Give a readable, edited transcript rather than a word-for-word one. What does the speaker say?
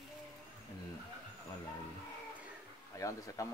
Allá donde sacamos.